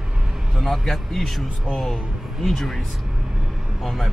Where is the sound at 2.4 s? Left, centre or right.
Centre.